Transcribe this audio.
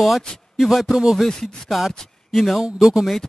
Lote e vai promover esse descarte e não documento.